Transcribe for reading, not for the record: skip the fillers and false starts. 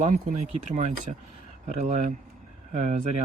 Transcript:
Планку, на якій тримається реле заряду.